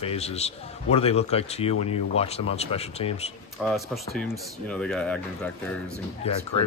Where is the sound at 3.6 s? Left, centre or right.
Centre.